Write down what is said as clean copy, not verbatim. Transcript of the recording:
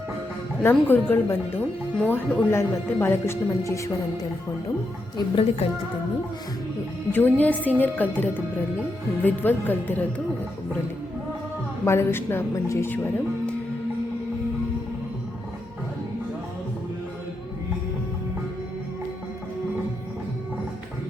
ನಮ್ಮ ಗುರುಗಳು ಬಂದು ಮೋಹನ್ ಉಳ್ಳಾಲ್ ಮತ್ತು ಬಾಲಕೃಷ್ಣ ಮಂಜೇಶ್ವರ್ ಅಂತ ಹೇಳ್ಕೊಂಡು ಇಬ್ಬರಲ್ಲಿ ಕಲ್ತಿದ್ದೀನಿ. ಜೂನಿಯರ್ ಸೀನಿಯರ್ ಕಲ್ತಿರೋದು ಇಬ್ಬರಲ್ಲಿ, ವಿದ್ವತ್ ಕಲ್ತಿರೋದು ಒಬ್ಬರಲ್ಲಿ, ಬಾಲಕೃಷ್ಣ ಮಂಜೇಶ್ವರ.